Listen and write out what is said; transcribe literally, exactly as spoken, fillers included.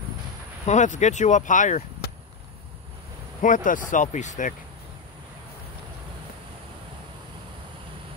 Let's get you up higher with the selfie stick.